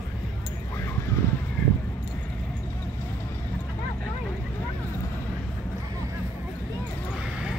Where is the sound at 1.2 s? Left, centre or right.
Left.